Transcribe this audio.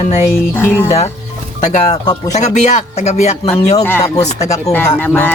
Nanay Hilda, taga Biak ng Nyog, tapos taga Kuha, no?